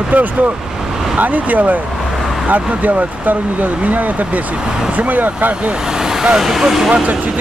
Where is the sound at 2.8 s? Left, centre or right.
Right.